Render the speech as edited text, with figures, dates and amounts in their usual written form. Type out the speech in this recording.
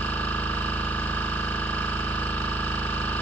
(no speech)